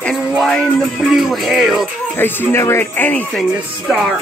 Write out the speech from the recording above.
And why in the blue hell has she never had anything to star